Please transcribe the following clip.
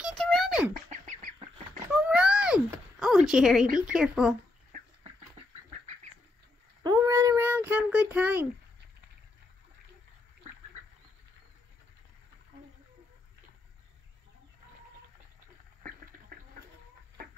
Get to running. Go run. Oh, Jerry, be careful. Go run around, have a good time.